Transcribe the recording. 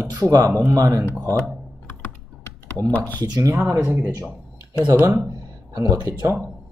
to가 뭐뭐하는 것, 뭐뭐하기 중에 하나를 해석이 되죠. 해석은 방금 어떻게 했죠?